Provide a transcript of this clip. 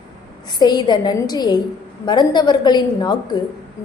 செய்த நன்றியை மறந்தவர்களின் நாக்கு.